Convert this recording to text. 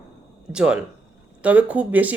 জল, তবে খুব বেশি।